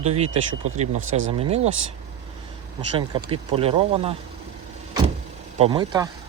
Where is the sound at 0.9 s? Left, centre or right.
Right.